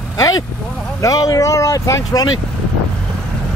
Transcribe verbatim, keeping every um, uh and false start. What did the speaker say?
Hey? No, we're all right, thanks, Ronnie.